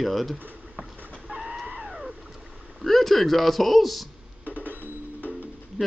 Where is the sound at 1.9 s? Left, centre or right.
Centre.